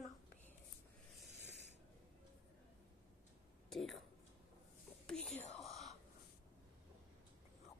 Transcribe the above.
देखो,